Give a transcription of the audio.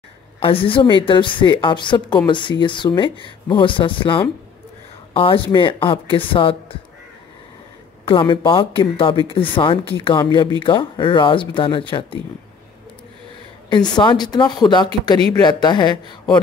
अज़ीज़ों, मेरी तरफ से आप सबको मसीह यीशु में बहुत सा सलाम। आज मैं आपके साथ कलाम पाक के मुताबिक इंसान की कामयाबी का राज़ बताना चाहती हूँ। इंसान जितना खुदा के करीब रहता है और